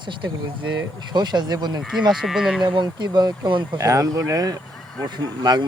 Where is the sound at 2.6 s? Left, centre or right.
Right.